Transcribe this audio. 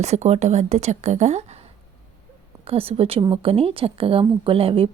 తులసికోట వద్ద చక్కగా కసుపు చిమ్ముకొని చక్కగా ముగ్గులు అవి.